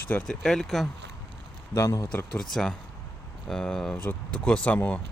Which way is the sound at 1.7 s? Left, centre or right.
Left.